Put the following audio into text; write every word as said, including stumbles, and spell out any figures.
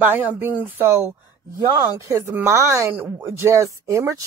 By him being so young, his mind just immature.